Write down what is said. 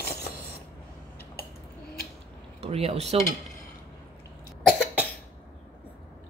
Purya usog.